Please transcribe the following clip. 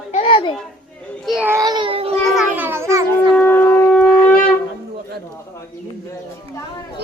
என்னது?